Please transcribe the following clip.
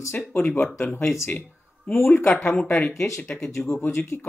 পরিবর্তন হয়েছে। মূল কাঠামোটা রেখে সেটাকে যুগোপযোগী।